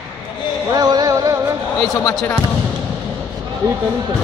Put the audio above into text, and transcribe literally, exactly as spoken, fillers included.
Ole, ole, ole, ole. Ei, Mascherano. Listo, listo.